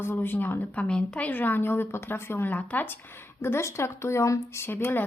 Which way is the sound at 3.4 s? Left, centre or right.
Left.